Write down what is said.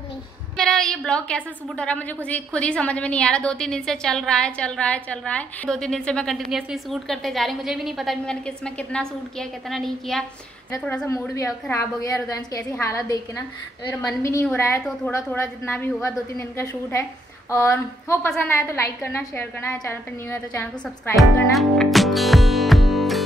मेरा ये ब्लॉग कैसे शूट हो रहा है मुझे खुद ही समझ में नहीं आ रहा। 2-3 दिन से चल रहा है चल रहा है चल रहा है। 2-3 दिन से मैं कंटिन्यूसली शूट करते जा रही हूँ, मुझे भी नहीं पता कि मैंने किसमें कितना शूट किया कितना नहीं किया। मेरा थोड़ा सा मूड भी ख़राब हो गया रुद्रांश की ऐसी हालत देख के ना, तो मेरा मन भी नहीं हो रहा है। तो थोड़ा थोड़ा जितना भी होगा 2-3 दिन का शूट है। और हो पसंद आया तो लाइक करना, शेयर करना, चैनल पर न्यू है तो चैनल को सब्सक्राइब करना।